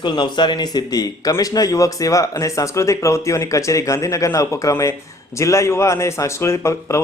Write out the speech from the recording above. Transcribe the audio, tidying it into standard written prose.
School નવસારીની સિદ્ધિ. Commissioner યુવક સેવા અને સાંસ્કૃતિક પ્રવૃત્તિઓની કચેરી ગાંધીનગરના ઉપક્રમે જિલ્લા યુવા અને સાંસ્કૃતિક.